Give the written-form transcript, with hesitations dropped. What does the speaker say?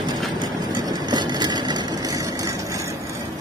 (no speech)